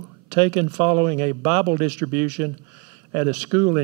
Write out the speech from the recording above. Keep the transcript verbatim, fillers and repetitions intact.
Taken following a Bible distribution at a school in.